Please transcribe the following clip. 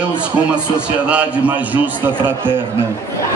Deus com uma sociedade mais justa, fraterna.